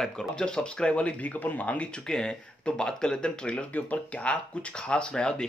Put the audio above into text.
करो। जब सब्सक्राइब वाली भीख अपन मांग ही चुके हैं तो बात कर लेते हैं ट्रेलर के ऊपर क्या कुछ खास नया।